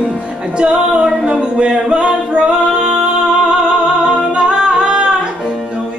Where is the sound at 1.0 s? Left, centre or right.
Right.